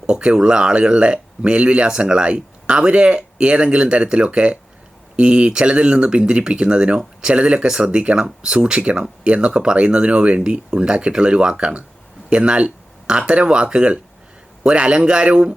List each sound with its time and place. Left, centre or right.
0.0 s speech: centre